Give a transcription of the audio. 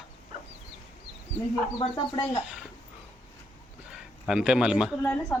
నీకు ఎప్పుడు పడితే అప్పుడే ఇంకా. అంతే మళ్ళీ.